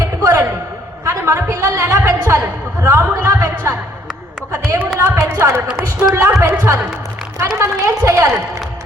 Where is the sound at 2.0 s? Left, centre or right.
Right.